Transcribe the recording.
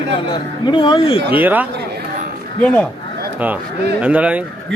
ഗീറ. ആ, എന്താണ്?